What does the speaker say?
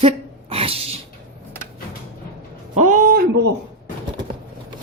셋! 아씨. 아, 햄버거.